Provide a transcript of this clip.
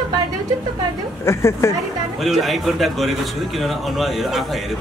पारिदेऊ, चुत्त पारिदेऊ। मैले उसलाई I contact गरेको छु, किनभने अनुहार हेरेर आँखा हेरेपछि।